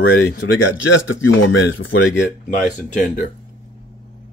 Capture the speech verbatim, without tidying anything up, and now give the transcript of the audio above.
Ready. So they got just a few more minutes before they get nice and tender.